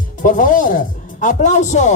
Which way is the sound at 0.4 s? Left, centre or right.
Left.